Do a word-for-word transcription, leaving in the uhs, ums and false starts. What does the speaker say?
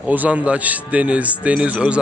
Ozandaç, Deniz, Deniz Özandaç.